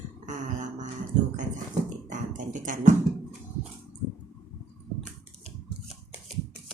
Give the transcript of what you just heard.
เรามาดูกันค่ะมาติดตามกันด้วยกันเนาะ